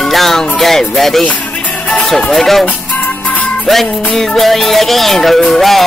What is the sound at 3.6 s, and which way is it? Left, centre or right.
Music, centre.